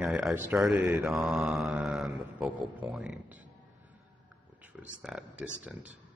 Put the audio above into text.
I started on the focal point, which was that distant.